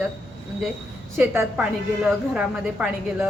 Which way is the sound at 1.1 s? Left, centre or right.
Centre.